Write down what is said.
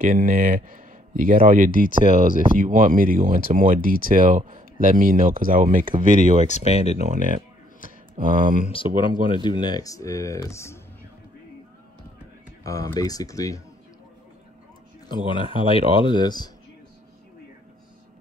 In there. You got all your details. If you want me to go into more detail, let me know, because I will make a video expanding on that. So what I'm going to do next is basically I'm going to highlight all of this.